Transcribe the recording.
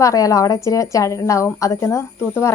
അറിയാലോ, അവിടെ ഇച്ചിരി ചാടിയിട്ടുണ്ടാവും. അതൊക്കെ ഒന്ന് തൂത്ത്.